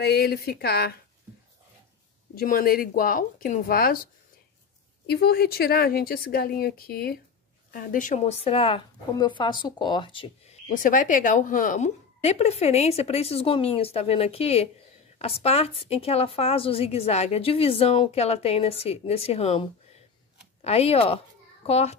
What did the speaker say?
Para ele ficar de maneira igual aqui no vaso. E vou retirar, gente, esse galinho aqui. Ah, deixa eu mostrar como eu faço o corte. Você vai pegar o ramo, dê preferência para esses gominhos, tá vendo aqui? As partes em que ela faz o zigue-zague, a divisão que ela tem nesse ramo. Aí, ó, corta.